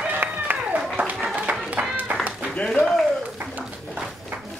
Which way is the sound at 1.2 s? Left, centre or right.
Centre.